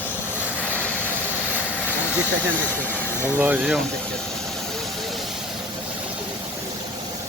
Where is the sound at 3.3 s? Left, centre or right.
Right.